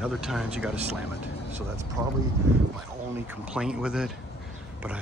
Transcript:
Other times you got to slam it. So that's probably my only complaint with it. But I